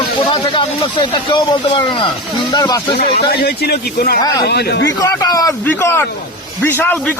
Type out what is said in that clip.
কোথা থেকে আগুন লাগছে এটা কেউ বলতে পারবে না। সিলিন্ডার বাসতেছে। আওয়াজ হয়েছিল কি কোনো? হ্যাঁ, বিকট আওয়াজ, বিকট, বিশাল বিকট।